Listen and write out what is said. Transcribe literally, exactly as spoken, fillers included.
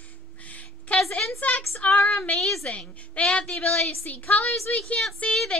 'Cause insects are amazing. They have the ability to see colors we can't see. They